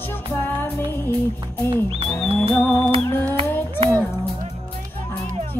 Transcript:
You buy me a night on the town.